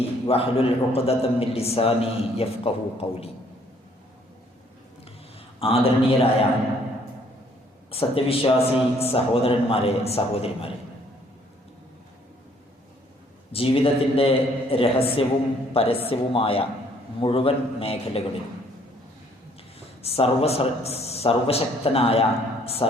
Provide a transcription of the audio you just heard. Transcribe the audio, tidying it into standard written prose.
വഹ്ലുൽ ഉഖ്ദതം മിൻ ലിസാനി യഫ്ഖഹു ഖൗലി. ആദരണീയരായ സത്യവിശ്വാസി സഹോദരന്മാരെ, സഹോദരിമാരെ, ജീവിതത്തിന്റെ രഹസ്യവും പരസ്യവുമായ മുഴുവൻ മേഖലകളിലും സർവശക്തനായ.